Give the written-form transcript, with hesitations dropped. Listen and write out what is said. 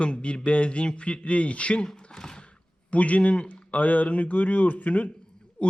Bir benzin filtre için bujinin ayarını görüyorsunuz.